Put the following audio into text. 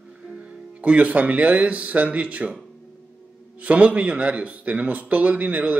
Cuyos familiares han dicho: somos millonarios, tenemos todo el dinero del